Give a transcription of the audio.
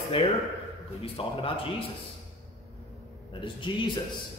There, I believe he's talking about Jesus. That is Jesus.